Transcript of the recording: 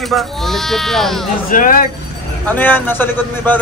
Iba? Dessert. Ano yan? Nasa likod ni Brother.